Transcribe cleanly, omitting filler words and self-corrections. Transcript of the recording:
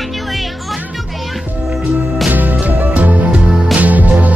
Do a obstacle.